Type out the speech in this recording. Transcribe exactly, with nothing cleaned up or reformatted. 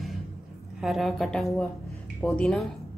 हरा कटा हुआ पुदीना।